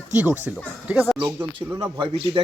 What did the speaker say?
কি ঘটছিল, ঠিক আছে? লোকজন ছিল না, ভয়ভীতি।